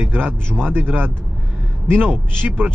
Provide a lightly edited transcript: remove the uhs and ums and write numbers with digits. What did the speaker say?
Grad, jumătate de grad. Din nou, și